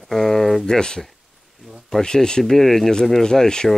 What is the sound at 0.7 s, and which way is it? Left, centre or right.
Speech, centre.